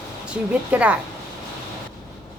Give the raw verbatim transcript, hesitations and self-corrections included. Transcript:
ชีวิตก็ได้